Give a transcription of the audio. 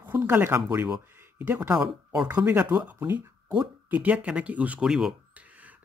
সোনকালে কাম কৰিব। এতিয়া কথা হ'ল, অৰ্থমেগাটো আপুনি ক'ত, কেতিয়া, কেনেকৈ ইউজ কৰিব?